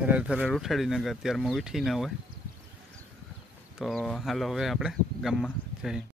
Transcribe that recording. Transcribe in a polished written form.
ધરે ધરે ઉઠાડી નાખે, અત્યારમાં ઉઠી ના હોય. તો હાલો હવે આપણે ગામમાં જઈએ.